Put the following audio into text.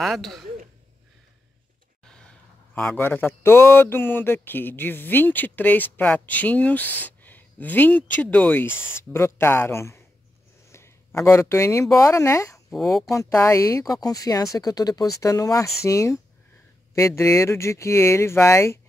Agora tá todo mundo aqui. De 23 pratinhos, 22 brotaram. Agora eu tô indo embora, né? Vou contar aí com a confiança que eu tô depositando no Marcinho Pedreiro de que ele vai.